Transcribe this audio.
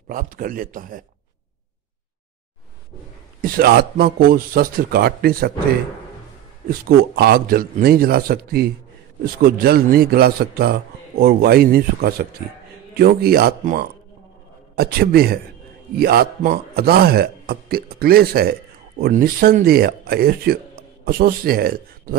प्राप्त कर लेता है। इस आत्मा को शस्त्र काट नहीं सकते, इसको आग नहीं जला सकती, इसको जल नहीं गला सकता और वायु नहीं सुखा सकती, क्योंकि आत्मा अक्षोभ्य है, ये आत्मा अदा है, अक्लेश है और निस्संदेह अशोष्य है। तथा।